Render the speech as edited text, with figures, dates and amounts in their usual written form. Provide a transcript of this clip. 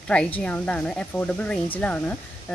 Try ചെയ്യാവുന്നതാണ്. Affordable റേഞ്ചിലാണ്.